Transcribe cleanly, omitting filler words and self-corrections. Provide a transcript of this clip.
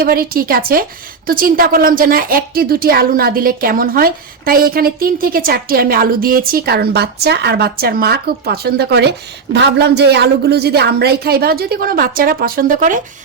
একেবারে ঠিক আছে। তো চিন্তা করলাম যে না, একটি দুটি আলু না দিলে কেমন হয়, তাই এখানে 3 থেকে 4টি আমি আলু দিয়েছি, কারণ বাচ্চা আর বাচ্চার মা খুব পছন্দ করে। ভাবলাম যে এই আলুগুলো যদি আমরাই খাই বা যদি কোনো বাচ্চারা পছন্দ করে।